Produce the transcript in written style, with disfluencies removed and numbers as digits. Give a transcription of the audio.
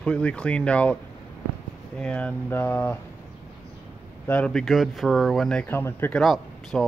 Completely cleaned out, and that'll be good for when they come and pick it up. So.